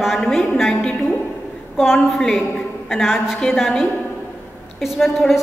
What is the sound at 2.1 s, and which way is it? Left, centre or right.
A woman's voice, centre.